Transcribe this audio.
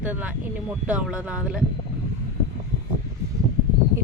இதுதான் இனி மொட்டு, அவ்வளோதான் அதில்.